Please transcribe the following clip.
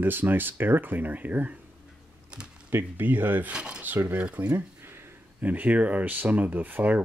This nice air cleaner here. Big beehive sort of air cleaner. And here are some of the fire